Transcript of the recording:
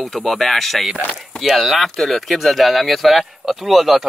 Autóba a belsejébe. Ilyen lábtörlőt képzeld el, nem jött vele, a túloldalt a